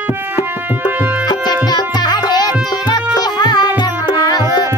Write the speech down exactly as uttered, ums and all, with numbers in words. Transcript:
चटकारे तू रखी।